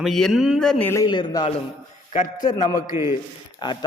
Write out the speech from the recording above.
நம்ம எந்த நிலையில் இருந்தாலும் கர்த்தர் நமக்கு.